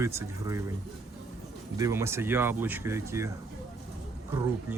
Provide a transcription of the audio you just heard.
30 гривень. Дивимося яблучка, які крупні.